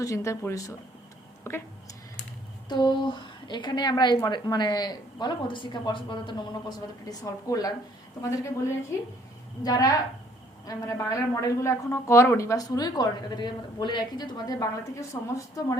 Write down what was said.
চিন্তার পরিসর। ওকে, তো এখানে আমরা এই মানে বলো মধ্যশিক্ষা পর্ষদ প্রদত্ত নমুনা প্রশ্নপত্রটি সলভ করলাম। তোমাদেরকে বলে রাখি, যারা মানে বাংলার মডেলগুলো এখনও করোনি বা শুরুই করোনি, তাদেরকে বলে রাখি যে তোমাদের বাংলা থেকে সমস্ত মডেল।